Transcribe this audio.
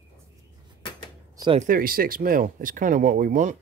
So 36 mil is kind of what we want.